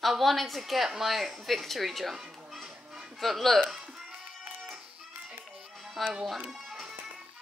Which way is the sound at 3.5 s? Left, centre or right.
Centre.